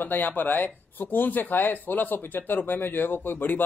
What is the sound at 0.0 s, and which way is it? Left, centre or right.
Speech, left.